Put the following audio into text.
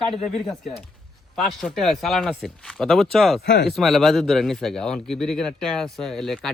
কাটি দে বীর খাসকে। 500 টাকা চালান আছে, কথা বুঝছস? হ্যাঁ। ইসমাইল বাজের ধরে নিছে গা, এখন কি বিড়ি কেনার টাকা আছে এলে।